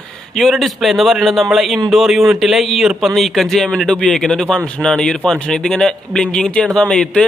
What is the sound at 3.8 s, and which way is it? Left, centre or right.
A man's voice, left.